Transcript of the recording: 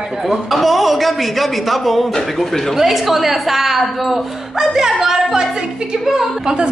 Socorro? Tá bom, Gabi, tá bom. Já pegou o feijão. Leite condensado. Até agora pode ser que fique bom. Quantas